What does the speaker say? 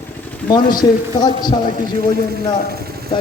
মানুষের কাজ ছাড়া কিছু বোঝেন না। তাই।